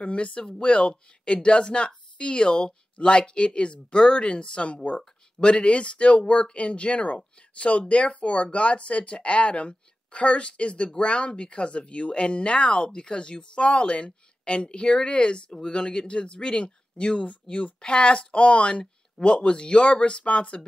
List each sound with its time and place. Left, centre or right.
0.0 s speech: left